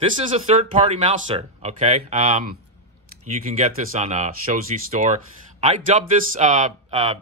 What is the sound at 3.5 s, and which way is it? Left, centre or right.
Speech, right.